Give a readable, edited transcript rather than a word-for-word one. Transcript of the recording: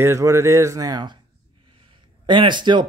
Is what it is now. And it's still